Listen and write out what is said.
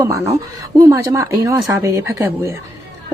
ပမာနော်ဥပမာကျမအရင်တော့စာပေတွေဖတ်ခဲ့ဖူးတယ်။